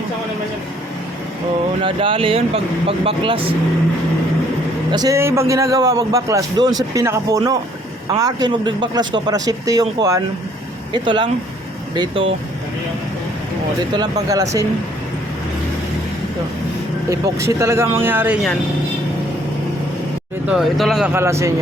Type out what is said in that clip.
Saan ko naman yan? Oo, nadali yun pagbaklas. Kasi ibang ginagawa pagbaklas doon sa pinakapuno. Ang akin magbaklas ko para safety yung kuan. Ito lang dito. Oh, dito lang pangkalasin. Ito. Epoxy talaga ang mangyari niyan. Ito lang kakalasin.